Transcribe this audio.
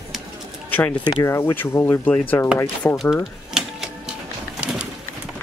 Trying to figure out which rollerblades are right for her.